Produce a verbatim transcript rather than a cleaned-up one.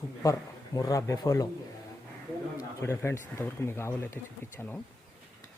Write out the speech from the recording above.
Super Murrah బెఫోలో. చూడండి friends, ఇంతవరకు మీకు ఆవులు అయితే చూపించాను.